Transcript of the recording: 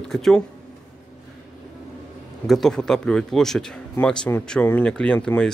Котел готов отапливать площадь. Максимум, что у меня клиенты мои